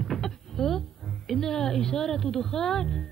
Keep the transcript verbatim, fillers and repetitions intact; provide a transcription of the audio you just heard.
إنها إشارة دخان.